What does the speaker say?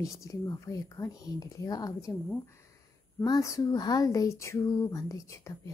मिस्टीले म एखन हेन्डले। अब चाहिँ म मासु हाल्दैछु भन्दैछु। तपाईँ।